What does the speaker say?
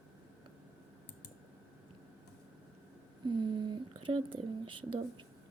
Креативніше, добре.